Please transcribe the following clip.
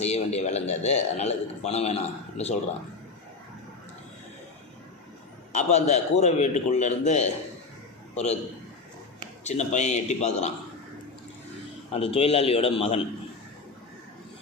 செய்ய வேண்டிய வேலைங்க அது, அதனால் இதுக்கு பணம் வேணாம்னு சொல்கிறான். அப்போ அந்த கூரை வீட்டுக்குள்ளேருந்து ஒரு சின்ன பையன் எட்டி பார்க்குறான். அந்த தொழிலாளியோட மகன்.